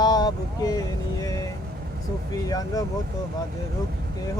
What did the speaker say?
বুকে নিয়ে সুফিয়ান মতবাদ রুখতে।